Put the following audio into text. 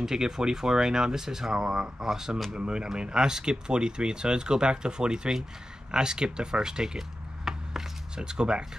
Ticket 44 right now. This is how awesome of a mood I'm in. I skipped 43, so let's go back to 43. I skipped the first ticket. So let's go back.